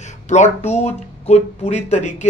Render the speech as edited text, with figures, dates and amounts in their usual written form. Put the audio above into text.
plot 2 को पूरी तरीके